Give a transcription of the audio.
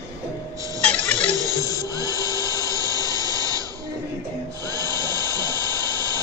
If you can't save my son.